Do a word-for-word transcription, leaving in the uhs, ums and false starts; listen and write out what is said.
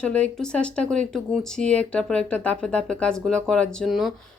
আসলে একটু চেষ্টা করি একটু গুছিয়ে একটার পর একটা ধাপে ধাপে কাজগুলো করার জন্য।